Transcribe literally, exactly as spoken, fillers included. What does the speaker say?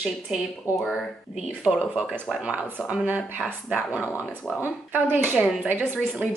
Shape Tape or the Photo Focus Wet n Wild. So I'm gonna pass that one along as well. Foundations. I just recently